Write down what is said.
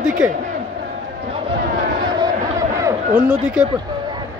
অন্যদিকে।